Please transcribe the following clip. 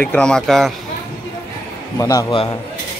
परिक्रमा का बना हुआ है।